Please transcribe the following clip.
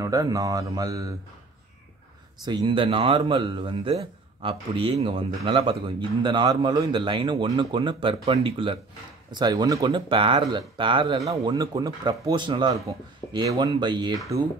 Normal. So இந்த normal வந்து அப்படியே இங்கே வந்துடும். நல்லா பார்த்துக்கோங்க, இந்த நார்மலும் இந்த லைனும் ஒன்றுக்கு ஒன்று பெர்பண்டிகுலர், சாரி, ஒன்றுக்கு ஒன்று பேரலல். பேரலல்னால் ஒன்றுக்கு ஒன்று ப்ரப்போர்ஷனலாக இருக்கும். A1 by A2.